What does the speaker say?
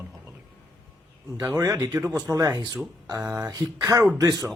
হ'ব লাগিব। ডাঙৰীয়া, দ্বিতীয়টো প্ৰশ্নলৈ আহিছোঁ। শিক্ষাৰ উদ্দেশ্য।